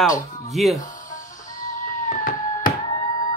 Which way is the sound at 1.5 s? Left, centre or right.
Left.